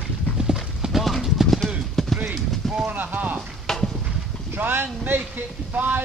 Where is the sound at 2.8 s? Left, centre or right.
Right.